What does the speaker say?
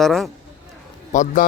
14.